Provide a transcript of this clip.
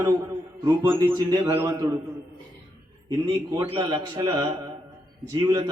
రూపొందించిండే భగవంతుడు. ఇన్ని కోట్ల లక్షల జీవుల.